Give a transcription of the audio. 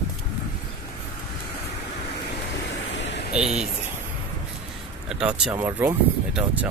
এই যে এটা হচ্ছে আমার রুম, এটা হচ্ছে।